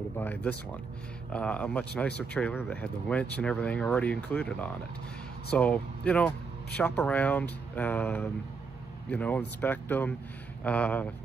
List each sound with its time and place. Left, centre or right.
0.2 s speech: centre